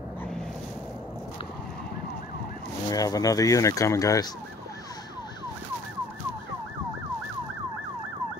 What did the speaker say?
We have another unit coming, guys.